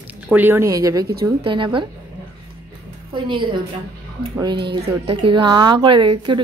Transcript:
কলিও নিয়ে যাবে কিছু, তাই না বল? কই নিয়ে গেছে ওটা? কলি নিয়ে গেছে ওটা, কি হাঁ করে দেখে।